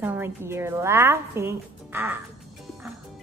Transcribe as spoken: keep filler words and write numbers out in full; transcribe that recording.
Sound like you're laughing. Ah.